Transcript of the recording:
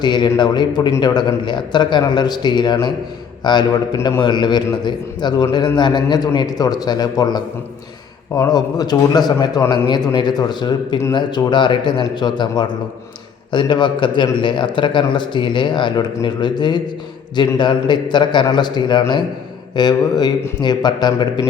Steel ഉണ്ടാവുള്ളൂ. ഈ പൊടിന്റെ അവിടെ കണ്ടില്ലേ, അത്ര കനമുള്ളൊരു സ്റ്റീലാണ് ആലുവടുപ്പിന്റെ മുകളിൽ വരുന്നത്. അതുകൊണ്ട് തന്നെ നനഞ്ഞ തുണിയിട്ട് തുടച്ചാൽ അത് പൊള്ളക്കും. ചൂടുള്ള സമയത്ത് ഉണങ്ങിയ തുണിയിട്ട് തുടച്ചത് പിന്നെ ചൂടാറിയിട്ട് നനച്ചു കൊത്താൻ പാടുള്ളൂ. അതിന്റെ വക്കത്ത് കണ്ടില്ലേ, അത്ര കനമുള്ള സ്റ്റീലേ ആലുവടുപ്പിനുള്ളൂ. ഇത് ജിൻഡാലിന്റെ ഇത്ര കനമുള്ള സ്റ്റീലാണ് ഈ പട്ടാമ്പടുപ്പിന്.